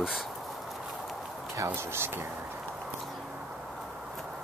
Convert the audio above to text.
Cows are scared.